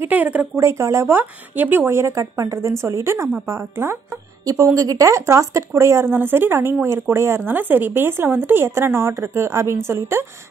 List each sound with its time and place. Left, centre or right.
0.1 s speech: right
0.6 s speech: right
1.1 s speech: right
4.5 s speech: right